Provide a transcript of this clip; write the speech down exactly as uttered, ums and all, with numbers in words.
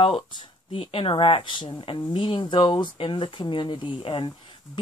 The interaction and meeting those in the community and